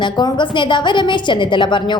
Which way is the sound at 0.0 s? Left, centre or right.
Left.